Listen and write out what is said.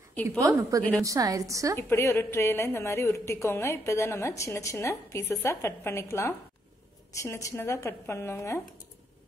இப்போ 30 நிமிஷம் ஆயிடுச்சு. இப்படி ஒரு ட்ரேல இந்த மாதிரி உருட்டிக்கோங்க. இப்போதான் நம்ம சின்ன சின்ன பீசஸாக கட் பண்ணிக்கலாம். சின்ன சின்னதாக கட் பண்ணுங்க.